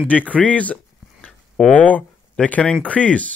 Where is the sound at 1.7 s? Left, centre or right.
Left.